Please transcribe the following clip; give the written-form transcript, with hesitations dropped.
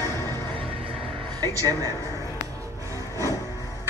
HMM.